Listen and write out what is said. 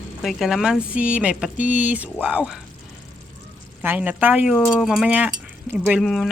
May kalamansi, may patis. Wow! Kain na tayo. Mamaya, i-boil mo muna.